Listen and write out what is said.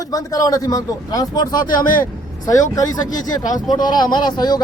જ બંધ કરવા નથી માંગતો. ટ્રાન્સપોર્ટ સાથે અમે સહયોગ કરી શકીએ છીએ, ટ્રાન્સપોર્ટવાળા અમારા સહયોગ.